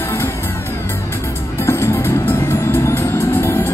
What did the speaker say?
(no speech)